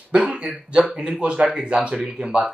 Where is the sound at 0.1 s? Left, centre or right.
Right.